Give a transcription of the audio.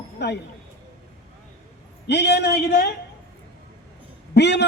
ಹೋಗ್ತಾ ಇಲ್ಲ. ಈಗೇನಾಗಿದೆ? ಭೀಮಾ.